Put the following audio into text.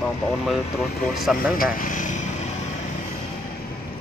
បងប្អូនមើលត្រួសត្រាសសិនទៅណា។